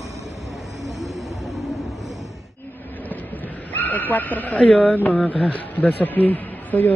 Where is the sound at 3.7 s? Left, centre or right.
Left.